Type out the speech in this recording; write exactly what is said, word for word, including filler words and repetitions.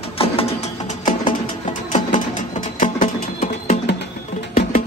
(no speech)